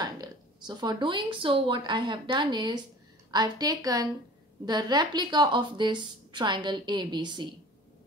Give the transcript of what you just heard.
Triangle. So for doing so, what I have done is I've taken the replica of this triangle ABC.